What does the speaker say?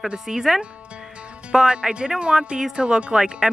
For the season, but I didn't want these to look like